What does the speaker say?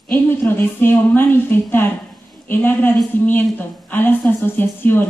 Es nuestro deseo manifestar el agradecimiento a las asociaciones.